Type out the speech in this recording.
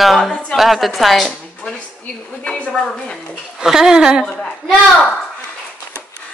I have to tie it. We can use a rubber band and hold it back. No.